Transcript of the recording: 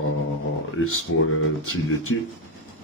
i svoje tři děti.